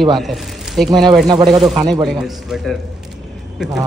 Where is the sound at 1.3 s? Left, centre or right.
Centre.